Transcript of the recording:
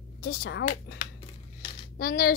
This out. Then there's